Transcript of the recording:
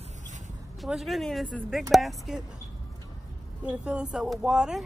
So what you're going to need is this big basket. You're going to fill this up with water.